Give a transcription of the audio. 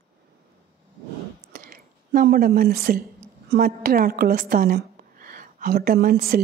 നമ്മുടെ മനസ്സിൽ മറ്റൊരാൾക്കുള്ള സ്ഥാനം അവരുടെ മനസ്സിൽ.